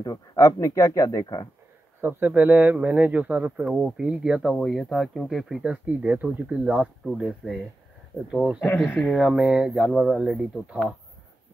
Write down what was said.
तो आपने क्या क्या देखा? सबसे पहले मैंने जो सर वो फील किया था वो ये था, क्योंकि फीटस की डेथ हो चुकी लास्ट 2 डेज से, तो सेप्टिसीमिया में जानवर ऑलरेडी तो था।